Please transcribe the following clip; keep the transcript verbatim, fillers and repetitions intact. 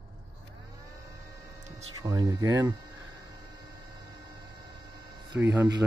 It's trying again. three hundred.